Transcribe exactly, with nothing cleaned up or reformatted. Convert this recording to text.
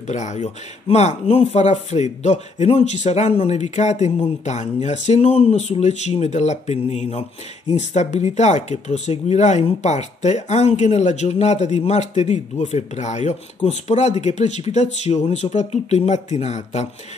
Febbraio, ma non farà freddo e non ci saranno nevicate in montagna se non sulle cime dell'Appennino. Instabilità che proseguirà in parte anche nella giornata di martedì due febbraio con sporadiche precipitazioni soprattutto in mattinata.